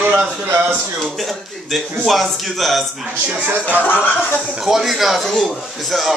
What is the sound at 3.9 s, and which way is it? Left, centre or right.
Speech, left.